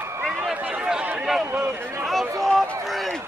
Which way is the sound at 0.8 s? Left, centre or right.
Centre.